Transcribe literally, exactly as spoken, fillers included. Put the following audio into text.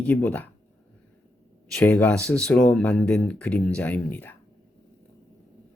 이기보다 죄가 스스로 만든 그림자입니다.